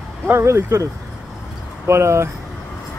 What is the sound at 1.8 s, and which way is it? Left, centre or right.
Speech, right.